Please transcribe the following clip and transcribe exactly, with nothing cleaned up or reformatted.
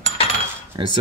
All right, so